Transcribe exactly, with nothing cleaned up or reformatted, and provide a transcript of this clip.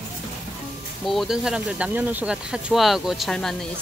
모든 사람들 남녀노소가 다 좋아하고 잘 맞는 이.